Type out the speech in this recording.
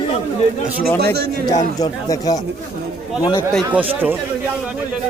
আসলে অনেক যানজট দেখা অনেকটাই কষ্ট।